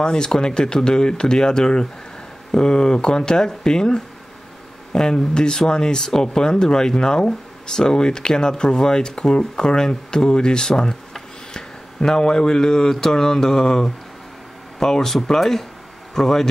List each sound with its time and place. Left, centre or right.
0.0 s speech: centre